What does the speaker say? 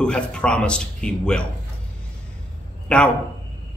Who hath promised he will. Now,